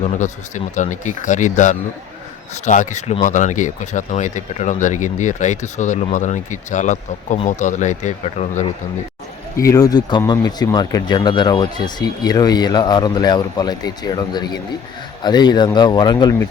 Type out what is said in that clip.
కనుక చూస్తే మొత్తానికి ఖరీదారులు, స్టాకిస్టులు మాత్రానికి ఎక్కువ శాతం అయితే పెట్టడం జరిగింది. రైతు సోదరులు మాత్రానికి చాలా తక్కువ మోతాదులో అయితే పెట్టడం జరుగుతుంది. ఈరోజు ఖమ్మం మిర్చి మార్కెట్ జెండా ధర వచ్చేసి 20,650 రూపాయలు అయితే చేయడం జరిగింది. అదేవిధంగా వరంగల్ మిర్చి.